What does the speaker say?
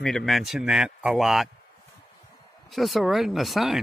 Me to mention that a lot. Just so right in the sign.